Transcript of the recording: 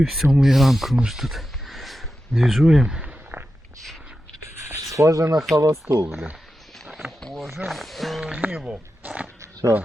7:00 ранку ми ж тут двіжуємо. Схоже на холосту, бля. Похоже, Ніло. Що?